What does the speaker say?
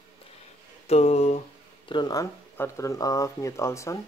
To turn on or turn off mute all sound,